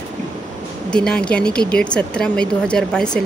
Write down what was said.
दिनांक यानी कि डेट 17 मई 2022 से।